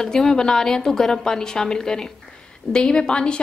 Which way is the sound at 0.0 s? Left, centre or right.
Centre.